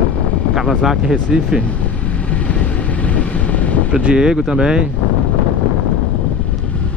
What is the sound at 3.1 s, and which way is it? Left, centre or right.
Vehicle, left.